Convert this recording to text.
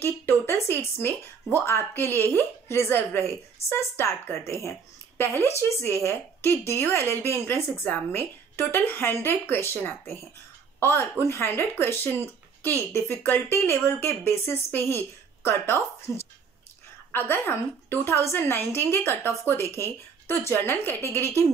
की total seats में वो आपके लिए ही रिजर्व रहे। सो स्टार्ट करते हैं। पहली चीज ये है कि DU LLB entrance exam में टोटल 100 क्वेश्चन आते हैं और उन 100 क्वेश्चन की डिफिकल्टी लेवल के बेसिस पे ही कट ऑफ। अगर हम 2019 के कट ऑफ को देखें तो जनरल कैटेगरी की।